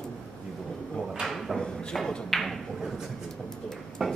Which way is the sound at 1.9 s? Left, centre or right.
Centre.